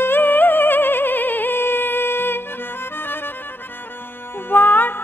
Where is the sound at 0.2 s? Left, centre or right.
Left.